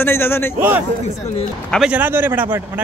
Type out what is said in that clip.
नहीं दादा नहीं, अबे जला दो रे फटाफट।